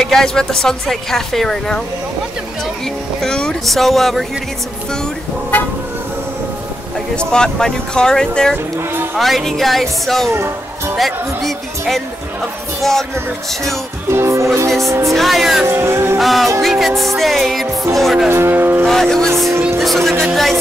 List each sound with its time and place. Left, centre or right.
0.0 s speech: centre
3.2 s speech: centre
7.2 s speech: centre
9.1 s speech: centre
14.1 s speech: right
15.1 s speech: centre
15.6 s music: right
16.2 s speech: centre
18.3 s music: right
18.9 s speech: centre